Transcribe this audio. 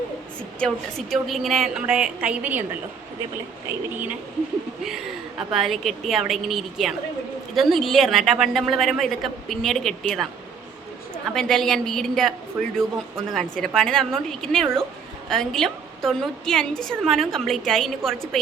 Sit ഔട്ടിൽ ഇങ്ങനെ നമ്മുടെ കൈവരി ഉണ്ടല്ലോ, ഇതേപോലെ കൈവരി ഇങ്ങനെ. അപ്പോൾ അതിൽ കെട്ടി അവിടെ ഇങ്ങനെ ഇരിക്കുകയാണ്. ഇതൊന്നും ഇല്ലായിരുന്നു കേട്ടോ പണ്ട് നമ്മൾ വരുമ്പോൾ, ഇതൊക്കെ പിന്നീട് കെട്ടിയതാണ്. അപ്പോൾ എന്തായാലും ഞാൻ വീടിന്റെ ഫുൾ രൂപം ഒന്ന് കാണിച്ചു തരാം. പണി നടന്നുകൊണ്ടിരിക്കുന്നേ ഉള്ളൂ, എങ്കിലും 95% കംപ്ലീറ്റ് ആയി. ഇനി കുറച്ച്.